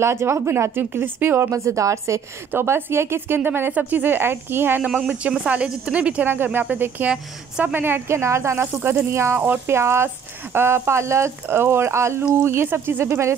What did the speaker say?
लाजवाब बनाती हूँ, क्रिस्पी और मज़ेदार से। तो बस ये है कि इसके अंदर मैंने सब चीज़ें ऐड की हैं, नमक, मिर्ची, मसाले जितने भी थे ना घर में आपने देखे हैं सब मैंने ऐड किया। अनारदाना, सूखा धनिया और प्याज, पालक और आलू, ये सब चीज़ें भी मैंने।